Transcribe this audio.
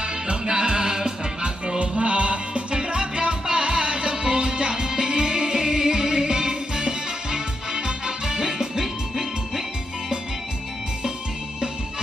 น้องนางสมัครโสภาฉันรักจำปาจำปูจำปี เฮ้ยเฮ้ยเฮ้ยเฮ้ย